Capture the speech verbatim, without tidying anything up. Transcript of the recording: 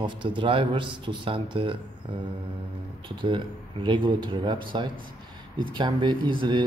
Of the drivers to send the, uh, to the regulatory website. It can be easily.